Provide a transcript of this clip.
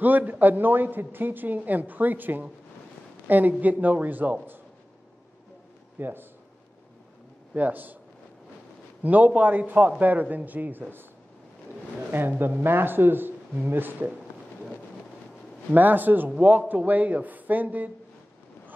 Good anointed teaching and preaching, and it get no results. Yes. Yes. Nobody taught better than Jesus. And the masses missed it. Masses walked away offended,